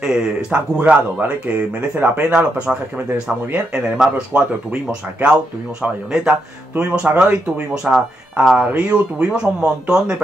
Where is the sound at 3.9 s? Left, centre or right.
Centre.